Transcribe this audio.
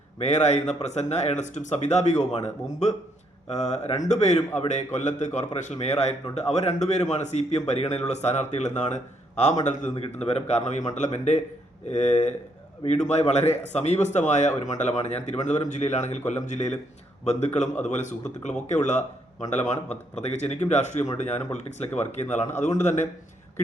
മേയറായിരുന്ന പ്രസന്ന ഏണസ്റ്റും സബിതാ ബീഗവുമാണ്. മുമ്പ് രണ്ടുപേരും അവിടെ കൊല്ലത്ത് കോർപ്പറേഷൻ മേയറായിട്ടുണ്ട്. അവർ രണ്ടുപേരുമാണ് CPM പരിഗണനയിലുള്ള സ്ഥാനാർത്ഥികൾ എന്നാണ് ആ മണ്ഡലത്തിൽ നിന്ന് കിട്ടുന്ന വിവരം. കാരണം ഈ മണ്ഡലം എന്റെ വീടുമായി വളരെ സമീപസ്ഥമായ ഒരു മണ്ഡലമാണ്. ഞാൻ തിരുവനന്തപുരം ജില്ലയിലാണെങ്കിൽ കൊല്ലം ജില്ലയിൽ ബന്ധുക്കളും അതുപോലെ സുഹൃത്തുക്കളും ഒക്കെയുള്ള മണ്ഡലമാണ്. പ്രത്യേകിച്ച് എനിക്കും രാഷ്ട്രീയമുണ്ട്, ഞാനും പൊളിറ്റിക്സിലൊക്കെ വർക്ക് ചെയ്യുന്ന ആളാണ്. അതുകൊണ്ട് തന്നെ.